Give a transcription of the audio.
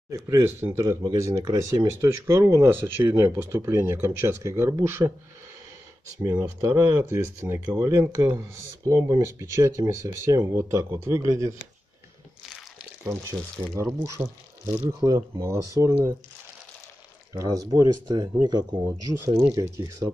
Всех приветствую, интернет-магазина красемец.ру. У нас очередное поступление камчатской горбуши. Смена вторая, ответственный Коваленко, с пломбами, с печатями, совсем вот так вот выглядит. Камчатская горбуша, рыхлая, малосольная, разбористая, никакого джуса, никаких.